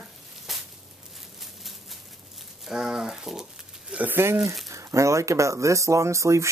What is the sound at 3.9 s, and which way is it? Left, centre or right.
Speech, right.